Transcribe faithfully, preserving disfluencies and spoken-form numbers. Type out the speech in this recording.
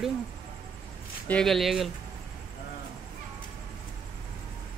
Eagle eagle.